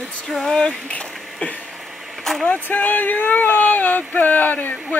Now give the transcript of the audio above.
Strike. And I'll tell you all about it.